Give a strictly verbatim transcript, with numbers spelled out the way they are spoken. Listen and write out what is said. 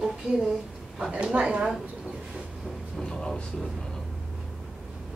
Okay leh, but at night ah. No ulcers ah.